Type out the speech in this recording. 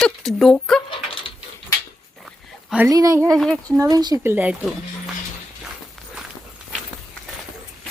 डोकं हल्ली नाही. ह्या एक नवीन शिकलाय तू.